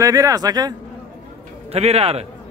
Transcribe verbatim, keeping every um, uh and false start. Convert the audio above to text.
Berasiz aka? Qilib berari.